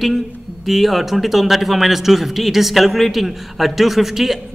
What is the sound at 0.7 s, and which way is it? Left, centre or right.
A man's voice, centre.